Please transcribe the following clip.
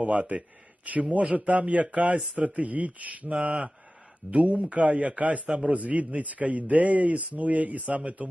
Чи може там якась стратегічна думка, якась там розвідницька ідея існує, і саме тому.